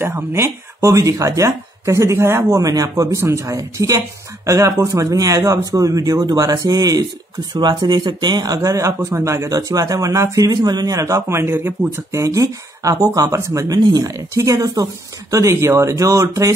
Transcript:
है हमने वो भी दिखा दिया। कैसे दिखाया वो मैंने आपको अभी समझाया है, ठीक है। अगर आपको समझ में नहीं आया तो आप इसको वीडियो को दोबारा से शुरुआत से देख सकते हैं। अगर आपको समझ में आ गया तो अच्छी बात है, वरना फिर भी समझ में नहीं आ रहा तो आप कमेंट करके पूछ सकते हैं कि आपको कहाँ पर समझ में नहीं आया, ठीक है दोस्तों। तो देखिए, और जो ट्रेस